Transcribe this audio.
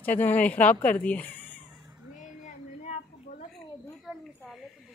अच्छा, तुमने मेरी ख़राब कर दिया। नहीं, मैंने आपको बोला था ये दूध वाली मसाले को।